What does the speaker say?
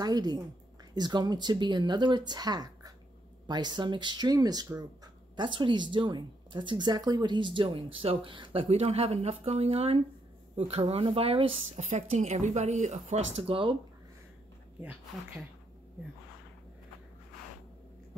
Is going to be another attack by some extremist group. That's what he's doing. That's exactly what he's doing. So, like, we don't have enough going on with coronavirus affecting everybody across the globe. Yeah, okay. Yeah.